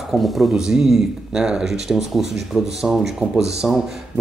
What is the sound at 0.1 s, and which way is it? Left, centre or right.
Speech, left.